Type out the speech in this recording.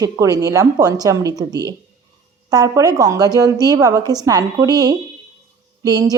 করে নিলাম পঞ্চামৃত দিয়ে। তারপরে গঙ্গা জল দিয়ে বাবাকে স্নান করিয়ে প্লেন।